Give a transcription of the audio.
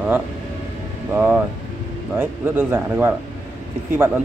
Đó. Rồi. Đấy, rất đơn giản đấy các bạn ạ. Thì khi bạn ấn.